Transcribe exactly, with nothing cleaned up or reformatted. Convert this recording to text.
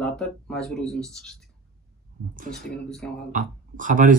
Majbur o'zimiz chiqishdik. Tinchligini buzgan holda. Xabaringiz.